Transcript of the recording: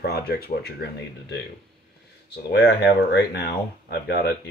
Project's what you're going to need to do. So the way I have it right now, I've got it